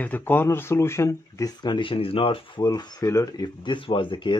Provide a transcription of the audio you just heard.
If the corner solution, this condition is not fulfilled. If this was the case,